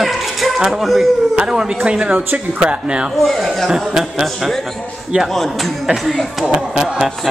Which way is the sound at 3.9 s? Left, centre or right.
Centre.